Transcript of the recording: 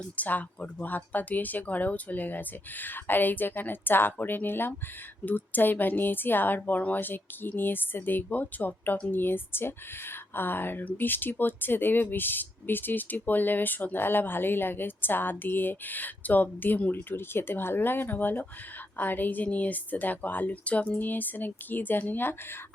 চা করবো। হাত পা ধুয়ে সে ঘরেও চলে গেছে। আর এই যেখানে চা করে নিলাম, দুধ চাই বানিয়েছি। আবার বড়মশাই কী নিয়ে এসছে দেখবো, চপ টপ নিয়ে এসছে। আর বৃষ্টি পড়ছে, দেখবে বৃষ্টি টিষ্টি পড়লে বেশ সন্ধ্যাবেলা ভালোই লাগে, চা দিয়ে চপ দিয়ে মুড়ি টুড়ি খেতে ভালো লাগে না বলো? আর এই যে নিয়ে এসছে দেখো, আলুর চপ নিয়ে এসছে না কি জানি না।